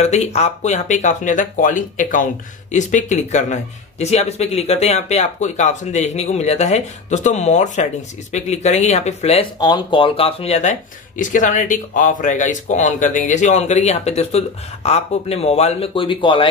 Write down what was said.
करते ही आपको यहाँ पे एक ऑप्शन मिल जाता है कॉलिंग अकाउंट, इस पे क्लिक करना है। जैसे आप इस पे क्लिक करते हैं यहाँ पे आपको एक ऑप्शन देखने को मिल जाता है दोस्तों मोर सेटिंग्स, इस पे क्लिक करेंगे यहाँ पे flash on call का ऑप्शन मिल जाता है। इसके सामने टिक ऑफ रहेगा, इसको ऑन कर देंगे। जैसे ऑन करेंगे यहाँ पे दोस्तों आपको अपने मोबाइल में कोई भी कॉल आएगा।